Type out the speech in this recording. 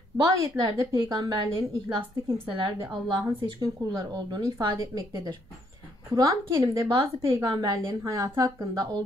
Bu ayetlerde peygamberlerin ihlaslı kimseler ve Allah'ın seçkin kulları olduğunu ifade etmektedir. Kur'an-ı Kerim'de bazı peygamberlerin hayatı hakkında